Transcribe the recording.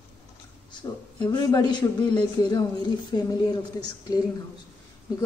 So everybody should be like, very familiar of this clearing house.